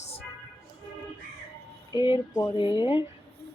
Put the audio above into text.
এরপরে।